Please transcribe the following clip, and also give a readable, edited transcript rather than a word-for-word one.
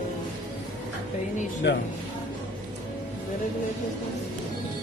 Pe și Da. De regulă e chestia asta.